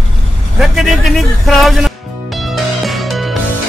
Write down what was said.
देख किन्नी खराब।